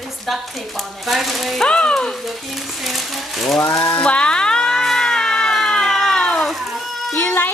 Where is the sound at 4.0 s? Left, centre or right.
Left.